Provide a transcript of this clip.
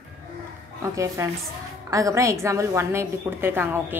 Okay friends, அதுக்கப்புறம் example 1 இப்படி கொடுத்துருக்காங்க. ஓகே.